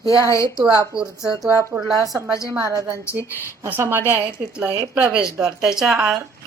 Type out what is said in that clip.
हे आहे तुळापूरचं. तुळापूरला संभाजी महाराजांची समाधी आहे, तिथलं हे प्रवेशद्वार. त्याच्या.